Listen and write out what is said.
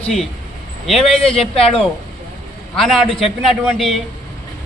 ఏవైతే చెప్పాడో ఆనాడు చెప్పినటువంటి.